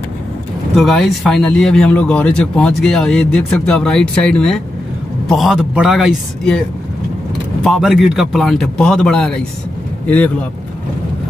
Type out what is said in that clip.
तो guys finally अभी हम लोग गौरी चौक पहुंच गए और ये देख सकते हो आप राइट साइड में बहुत बड़ा गाइस ये पावर ग्रिड का प्लांट है, बहुत बड़ा है गाइस, ये देख लो आप।